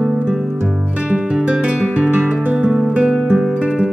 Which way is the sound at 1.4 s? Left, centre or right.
Centre.